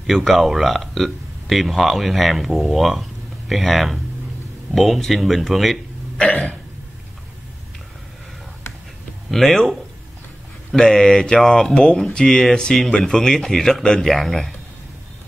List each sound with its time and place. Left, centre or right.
0.0 s speech: centre
6.1 s cough: left
9.3 s speech: centre